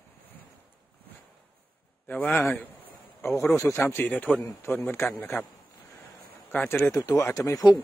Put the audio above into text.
แต่ว่า อะโวคาโด034เนี่ยทนเหมือนกันนะครับ การเจริญเติบโตอาจจะไม่พุ่ง